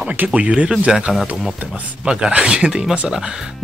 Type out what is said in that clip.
結構揺れるんじゃないかなと思ってます。まあ、ガラケーで今更。